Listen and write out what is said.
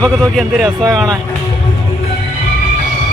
ഒക്കെ നോക്കി എന്ത് രസമാണ് കാണാൻ.